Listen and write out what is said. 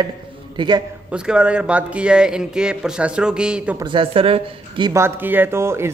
ठीक है। उसके बाद अगर बात की जाए इनके प्रोसेसरों की, तो प्रोसेसर की बात की जाए तो।